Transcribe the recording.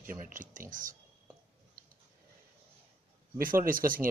Stoichiometric things. Before discussing